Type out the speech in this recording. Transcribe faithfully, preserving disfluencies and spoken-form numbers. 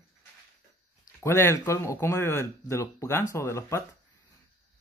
¿Cuál es el colmo? ¿Cómo es de, de los gansos o de los patos?